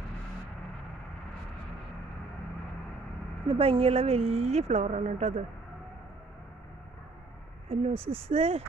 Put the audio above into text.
നല്ല ഭംഗിയുള്ള വലിയ ഫ്ലവറാണ് കേട്ടോ അത്. അന്നോസിസ്.